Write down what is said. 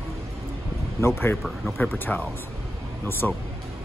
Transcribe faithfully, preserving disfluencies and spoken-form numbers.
No paper, no paper towels, no soap.